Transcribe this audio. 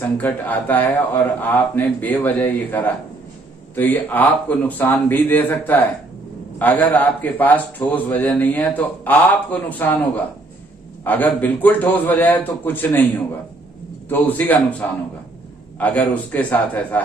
संकट आता है और आपने बेवजह ये करा तो ये आपको नुकसान भी दे सकता है। अगर आपके पास ठोस वजह नहीं है तो आपको नुकसान होगा, अगर बिल्कुल ठोस वजह है तो कुछ नहीं होगा, तो उसी का नुकसान होगा। अगर उसके साथ ऐसा।